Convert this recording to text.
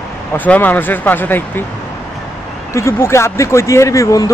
অসহায় মানুষের পাশে থাকবি? তুই কি বুকে হাত দিয়ে কইতে হারবি বন্ধু?